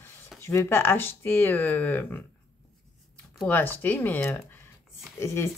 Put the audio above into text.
Je vais pas acheter pour acheter, mais.